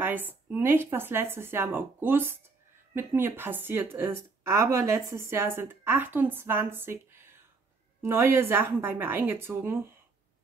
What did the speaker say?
Weiß nicht, was letztes Jahr im August mit mir passiert ist, aber letztes Jahr sind 28 neue Sachen bei mir eingezogen.